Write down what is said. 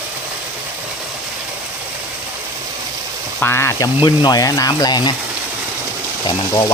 ปลาอาจจะมึนหน่อยนะน้ำแรงนะ แต่มันก็